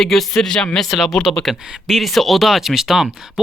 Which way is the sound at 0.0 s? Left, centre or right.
Centre.